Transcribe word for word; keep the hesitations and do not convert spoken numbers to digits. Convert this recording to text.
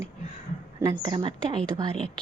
ನಂತರ ಮತ್ತೆ ಐದು ಬಾರಿ ಅಕ್ಕಿ.